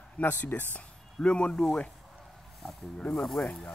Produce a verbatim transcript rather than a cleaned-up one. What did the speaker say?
Dans le sud-est. Le monde doit ouais. Le monde ouais.